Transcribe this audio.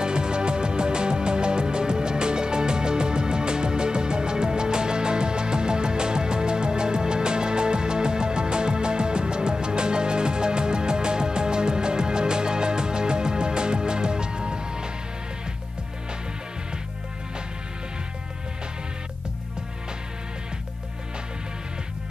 (no speech)